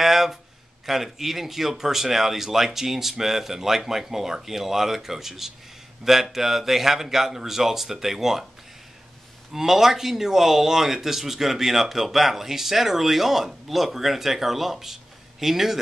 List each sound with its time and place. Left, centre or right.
0.0 s a sound: centre
0.8 s speech: centre
9.5 s speech: centre